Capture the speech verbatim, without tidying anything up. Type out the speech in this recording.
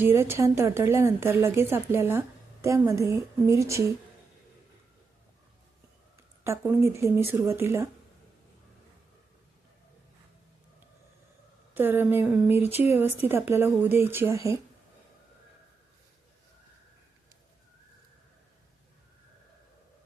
जिरं छान तडतडल्यानंतर लगेच आपल्याला त्यामध्ये मिरची टाकून घेतली मी सुरुवातीला. तर मी मिरची व्यवस्थित आपल्याला होऊ द्यायची आहे.